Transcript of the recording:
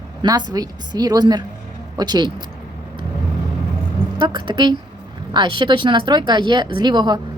на свій розмір очей. Так, такий. А, ще точна настройка є з лівого.